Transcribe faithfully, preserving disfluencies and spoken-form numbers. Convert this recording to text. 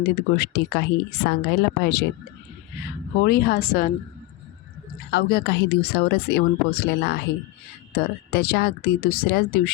गोष्टी काही सांगायला पाहिजेत. होळी हा सण अवघ्या काही दिवसावरच येऊन पोचलेला आहे. तर त्याच्या अगदी दुसऱ्याच दिवशी.